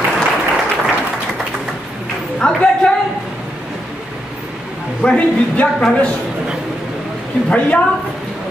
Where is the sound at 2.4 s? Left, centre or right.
Centre.